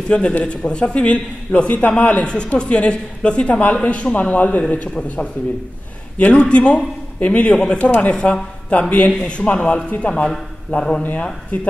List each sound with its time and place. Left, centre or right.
0.1 s a man's voice: left
7.5 s a man's voice: centre
9.1 s a man's voice: centre
9.4 s a man's voice: left